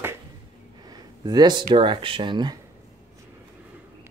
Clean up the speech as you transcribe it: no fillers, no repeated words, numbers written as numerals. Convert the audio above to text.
This direction.